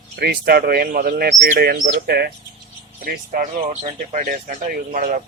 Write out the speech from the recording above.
Pre starter ಏನು ಮೊದಲನೇ feed ಏನು ಬರುತ್ತೆ, pre starter 25 days ಗಂಟ ಯೂಸ್ ಮಾಡಬೇಕು.